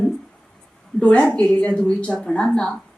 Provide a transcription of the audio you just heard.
डोळ्यात गेलेल्या धुळीच्या कणांना.